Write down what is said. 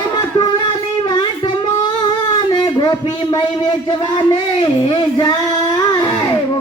મથુરાની વાટમાં ને ગોપી મય વેચવાને જાય.